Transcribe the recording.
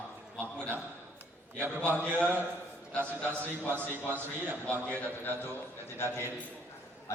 Mahmunah. Yang berbahagia Tan Sri Tan Sri, Puan Sri Puan Sri, yang berbahagia Datuk-Datuk, Datin-Datin.